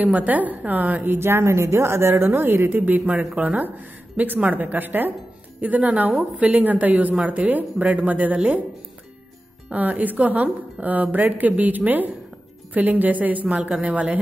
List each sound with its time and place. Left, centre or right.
0.0 s a woman's voice: right
2.8 s a woman's voice: right
9.7 s a woman's voice: right